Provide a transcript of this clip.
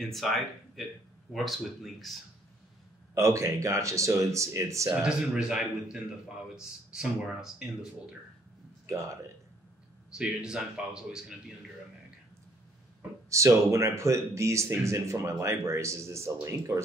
Inside, it works with links. Okay, gotcha. So it's So it doesn't reside within the file. It's somewhere else in the folder. Got it. So your InDesign file is always going to be under a mag. So when I put these things in for my libraries, is this a link or is